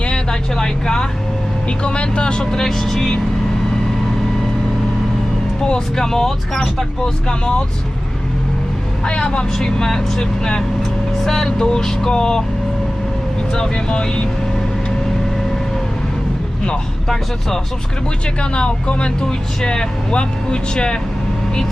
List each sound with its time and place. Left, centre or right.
0.0 s vehicle: left
0.5 s speech: centre
5.6 s speech: left
6.1 s speech: centre
7.0 s speech: centre
9.0 s speech: left
13.5 s speech: centre
18.5 s speech: left